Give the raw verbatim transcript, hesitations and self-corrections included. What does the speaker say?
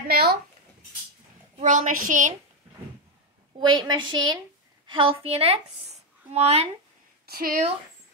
Mill, row machine, weight machine, Hellphoenix, one, two,